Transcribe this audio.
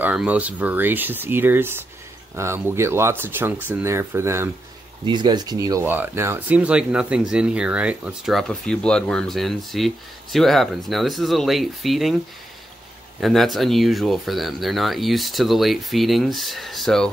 Our most voracious eaters. We'll get lots of chunks in there for them. These guys can eat a lot. Now, it seems like nothing's in here, right? Let's drop a few bloodworms in. See what happens. Now, this is a late feeding, and that's unusual for them. They're not used to the late feedings, so